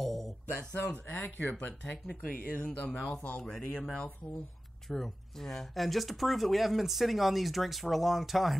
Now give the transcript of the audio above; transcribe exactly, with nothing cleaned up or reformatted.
That sounds accurate, but technically isn't a mouth already a mouth hole? True. Yeah. And just to prove that we haven't been sitting on these drinks for a long time,